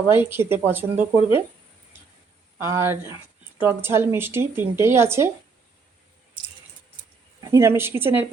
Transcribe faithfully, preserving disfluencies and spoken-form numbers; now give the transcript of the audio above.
সবাই খেতে পছন্দ করবে। আর টক, ঝাল, মিষ্টি তিনটেই আছে। নিরামিষ কিচেনের।